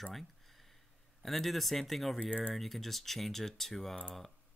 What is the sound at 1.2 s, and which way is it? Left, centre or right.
Speech, centre.